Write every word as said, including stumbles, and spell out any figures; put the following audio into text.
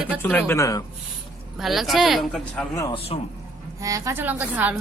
কিছু লাগবে না। ভালো লাগছে? কাঁচা লঙ্কার ঝাল না অসম। হ্যাঁ, কাঁচা লঙ্কা ঝাল।